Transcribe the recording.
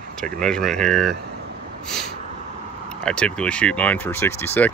Take a measurement here. I typically shoot mine for 60 seconds.